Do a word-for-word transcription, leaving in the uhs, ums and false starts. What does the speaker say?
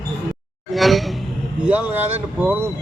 కానీ ఇవాళ కాదండి, పూర్వం.